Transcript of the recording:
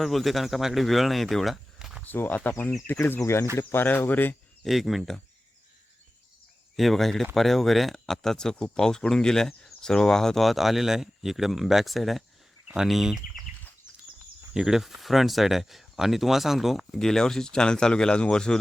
बोलते कारण का माझ्याकडे वेळ नाही आहे तेवढा. सो आता आपण तिकडेच बघूया. आणि इकडे पर्या वगैरे, एक मिनटं, हे बघा, इकडे पर्या वगैरे आहे. आत्ताच खूप पाऊस पडून गेला आहे, सर्व वाहत वाहत आलेलं आहे. इकडे बॅक साईड आहे आणि इकडे फ्रंट साईड आहे. आणि तुम्हाला सांगतो, गेल्या वर्षी चॅनल चालू केला, अजून वर्ष.